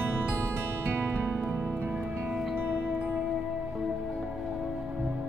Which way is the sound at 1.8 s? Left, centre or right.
Right.